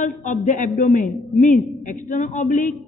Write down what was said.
Of the abdomen means external oblique.